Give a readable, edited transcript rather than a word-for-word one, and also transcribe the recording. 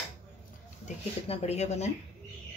देखिए कितना बढ़िया बना है।